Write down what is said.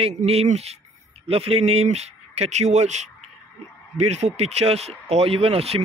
Make names, lovely names, catchy words, beautiful pictures, or even a simple.